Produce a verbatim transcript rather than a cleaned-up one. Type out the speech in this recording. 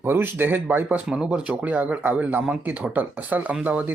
ભરૂચ દહેજ બાયપાસ મનુબર ચોકડી આગળ આવેલ નામાંકિત હોટલ અસલ અમદાવાદી.